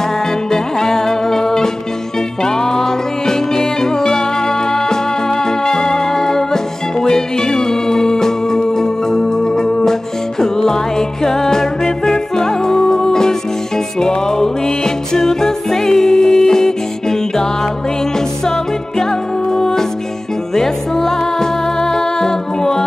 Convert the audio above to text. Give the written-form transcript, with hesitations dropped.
Help falling in love with you. Like a river flows slowly to the sea, darling, so it goes. This love.